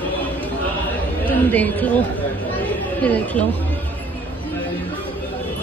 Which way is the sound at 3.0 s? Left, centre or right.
Centre.